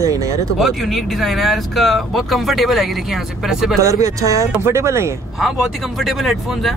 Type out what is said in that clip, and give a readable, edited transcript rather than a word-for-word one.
Design है यार ये तो, बहुत यूनिक डिजाइन है यार इसका, बहुत कंफर्टेबल है ये। देखिए यहाँ से प्रेसेबल, कलर भी अच्छा है यार, कंफर्टेबल है ये। हाँ बहुत ही कंफर्टेबल हेडफोन्स हैं।